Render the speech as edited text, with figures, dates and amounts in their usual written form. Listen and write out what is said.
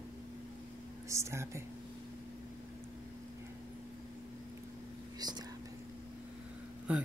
Stop it. You stop it. Look.